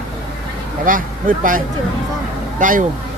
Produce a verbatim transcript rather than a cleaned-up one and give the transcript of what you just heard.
ไปปะมืดไป ได้อยู่